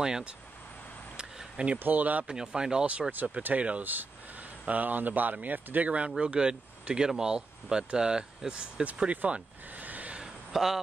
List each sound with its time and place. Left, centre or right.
1.1 s a sound: right
1.8 s speech: right
2.2 s speech: centre
3.1 s speech: right
3.5 s speech: right
3.8 s speech: right; by 8.8 s centre
8.8 s speech: right
9.3 s a sound: right
10.2 s a sound: centre